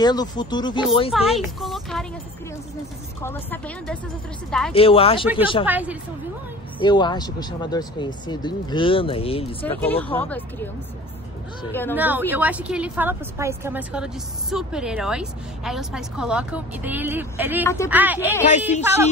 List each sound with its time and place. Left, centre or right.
0.0 s speech: centre
1.1 s a woman's voice: centre
3.2 s a woman's voice: centre
4.7 s speech: centre
5.7 s a woman's voice: centre
6.8 s speech: centre
9.6 s speech: centre
11.9 s a woman's voice: centre